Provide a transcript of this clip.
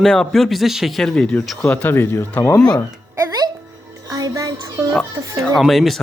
Ne yapıyor? Bize şeker veriyor, çikolata veriyor, tamam mı? Evet. Ay ben çikolata severim. Ama Emir.